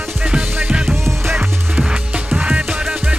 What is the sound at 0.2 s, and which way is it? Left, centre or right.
Music, centre.